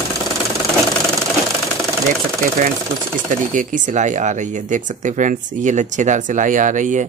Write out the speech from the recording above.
देख सकते हैं फ्रेंड्स, कुछ इस तरीके की सिलाई आ रही है। देख सकते हैं फ्रेंड्स, ये लच्छेदार सिलाई आ रही है।